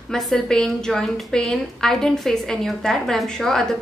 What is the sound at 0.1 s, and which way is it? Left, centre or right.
A woman's voice, centre.